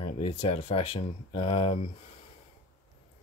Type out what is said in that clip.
Apparently it's out of fashion.